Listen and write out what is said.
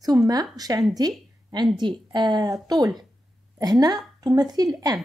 ثم واش عندي؟ عندي طول هنا تمثل M.